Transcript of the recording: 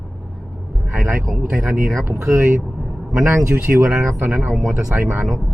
ไฮไลท์ของอุทัยธานีนะครับ ผมเคย มานั่งชิวๆแล้วนะครับ ตอนนั้นเอามอเตอร์ไซค์มาเนาะ